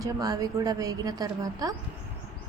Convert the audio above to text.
అవి కూడా వేగిన తర్వాత.